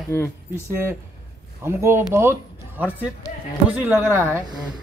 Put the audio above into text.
इससे हमको बहुत हर्षित खुशी लग रहा है।